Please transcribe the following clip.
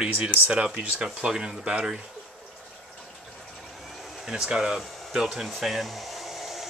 Easy to set up, you just got to plug it into the battery. And it's got a built-in fan.